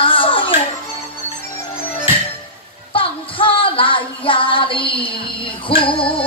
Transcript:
放他来呀离开。